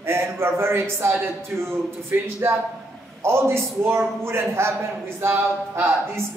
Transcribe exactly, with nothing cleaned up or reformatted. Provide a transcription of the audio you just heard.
And we are very excited to, to finish that. All this work wouldn't happen without uh, this.